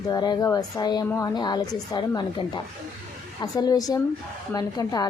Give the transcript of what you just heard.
త్వరగా వస్తాయేమో అని ఆలోచిస్తాడు మణికంఠ. అసలు విషయం మణికంఠ.